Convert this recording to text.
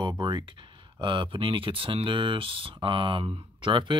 Break. Panini Contenders draft pick.